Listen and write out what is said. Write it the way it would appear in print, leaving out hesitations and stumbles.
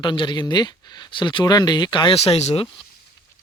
జరిగింది. అసలు చూడండి కాయ సైజు.